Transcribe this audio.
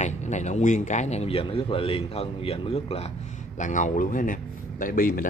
Cái này nó nguyên cái này bây giờ nó rất là liền thân, bây giờ nó rất là ngầu luôn hết anh em. Đây bi mình đã.